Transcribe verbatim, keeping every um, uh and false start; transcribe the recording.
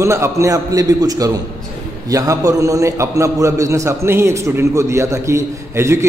ना अपने आप के लिए भी कुछ करूं। यहाँ पर उन्होंने अपना पूरा बिजनेस अपने ही एक स्टूडेंट को दिया ताकि एजुकेशन।